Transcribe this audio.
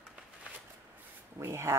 We have